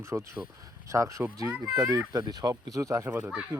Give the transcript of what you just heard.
শস্য, শাক সবজি ইত্যাদি ইত্যাদি সব কিছু চাষাবাদ হতো। কি।